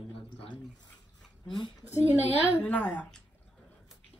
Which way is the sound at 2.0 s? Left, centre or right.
Right.